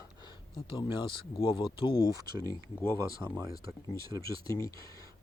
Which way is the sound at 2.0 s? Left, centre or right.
Right.